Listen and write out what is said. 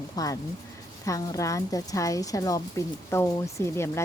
ขวัญ ทางร้านจะใช้ฉลอมปิ่นโตสี่เหลี่ยมลาย